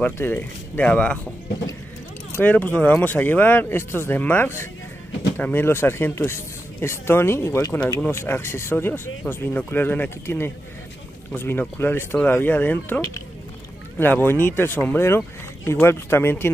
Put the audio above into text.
Parte de abajo. Pero pues nos la vamos a llevar. Estos de Marx. También los sargentos Stony, igual con algunos accesorios. Los binoculares, ven, aquí tiene los binoculares todavía adentro. La boinita, el sombrero. Igual pues también tiene.